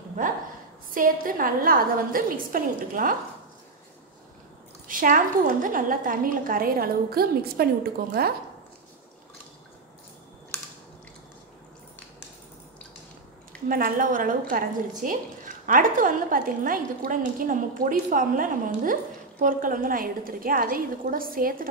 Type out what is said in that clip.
நம்ம சேர்த்து நல்லா அதை வந்து மிக்ஸ் பண்ணி விட்டுக்கலாம். ஷாம்பு வந்து நல்லா தண்ணியில் கரையிற அளவுக்கு மிக்ஸ் பண்ணி விட்டுக்கோங்க. நம்ம நல்லா ஓரளவு கரைஞ்சிருச்சு. அடுத்து வந்து பார்த்திங்கன்னா இது கூட இன்றைக்கி நம்ம பொடி ஃபார்மில் நம்ம வந்து பொருட்கள் வந்து நான் எடுத்திருக்கேன். அதை இது கூட சேர்த்து.